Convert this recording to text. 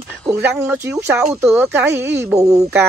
Con rắn nó chiếu sao tựa cái bù cà.